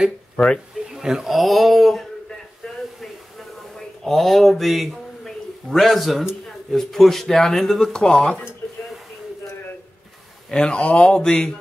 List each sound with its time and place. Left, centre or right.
0.8 s a sound: centre
1.3 s speech: centre
3.7 s speech: centre
5.2 s a sound: centre
6.7 s speech: centre
10.5 s speech: centre